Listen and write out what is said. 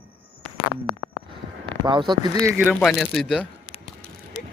पावसात किती किरण पाणी असतं इथं?